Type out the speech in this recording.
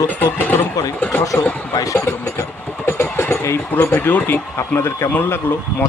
দূরত্ব অতিক্রম করে 622 কিলোমিটার। এই পুরো ভিডিওটি আপনাদের কেমন লাগলো?